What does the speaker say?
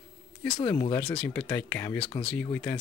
Y esto de mudarse siempre trae cambios consigo y traen.